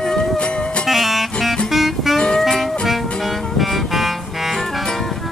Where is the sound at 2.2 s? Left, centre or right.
Left.